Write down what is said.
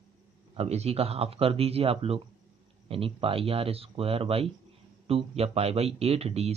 अब इसी का हाफ कर दीजिए आप लोग, यानी pi r square by 2 या pi by 8 D.